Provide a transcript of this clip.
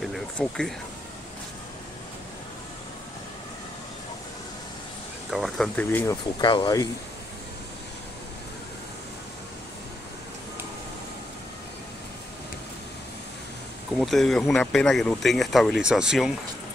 El enfoque está bastante bien enfocado ahí. Como te digo, es una pena que no tenga estabilización.